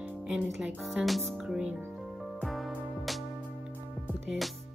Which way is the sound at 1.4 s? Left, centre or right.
Centre.